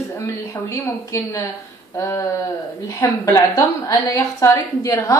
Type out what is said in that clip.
من الحولي، ممكن اللحم بالعظم. أنا اختاريت نديرها.